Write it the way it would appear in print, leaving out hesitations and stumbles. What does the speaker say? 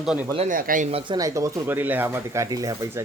વાંધો નહીં, ભલે ને કાંઈ માગશે ને એ તો વસૂલ કરી લે, આમાંથી કાઢી લે પૈસા.